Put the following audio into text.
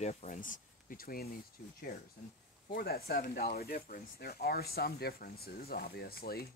Difference between these two chairs. And for that $7 difference, there are some differences, obviously.